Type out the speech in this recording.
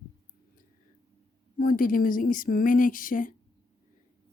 Modelimizin ismi Menekşe.